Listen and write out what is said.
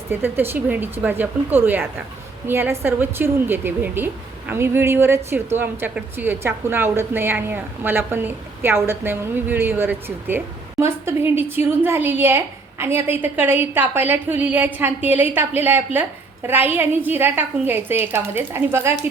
असते, तर तशी भेंडीची भाजी आपण करूया. आता मी याला सर्व चिरून घेते भेंडी. आम्ही विळीवरच चिरतो, आमच्याकडची चाकून आवडत नाही आणि मला पण ते आवडत नाही, म्हणून मी विळीवरच चिरते. मस्त भेंडी चिरून झालेली आहे आणि आता इथं कढई तापायला ठेवलेली आहे. छान तेलही तापलेलं आहे आपलं. राई आणि जिरा टाकून घ्यायचं एकामध्येच आणि बघा.